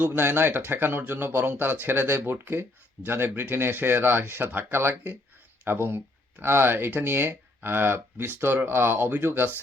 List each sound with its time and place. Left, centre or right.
0.0 s speech: right